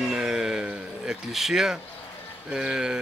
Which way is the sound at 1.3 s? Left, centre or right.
Centre.